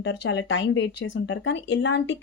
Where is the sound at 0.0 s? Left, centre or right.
Left.